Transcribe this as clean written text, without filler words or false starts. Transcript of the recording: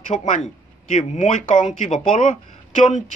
ឈប់បាញ់ជាមួយកងជីវពលជន។